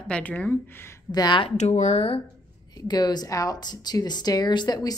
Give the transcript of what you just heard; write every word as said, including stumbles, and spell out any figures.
Bedroom. That door goes out to the stairs that we